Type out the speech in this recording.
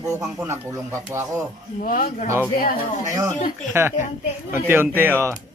Bukan ko, nagkulong ka po ako. Wow, grabe. Ngayon. Unti-unti, oh.